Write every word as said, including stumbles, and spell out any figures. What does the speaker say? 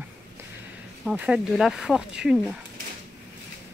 En fait, de la fortune.